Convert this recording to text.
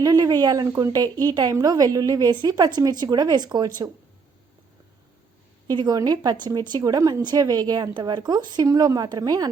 వెల్లుల్లి వేయాలనుకుంటే ఈ టైంలో వెల్లుల్లి వేసి పచ్చిమిర్చి కూడా వేసుకోవచ్చు. ఇదిగోండి, పచ్చిమిర్చి కూడా మంచిగా వేగేంత వరకు సిమ్లో మాత్రమే.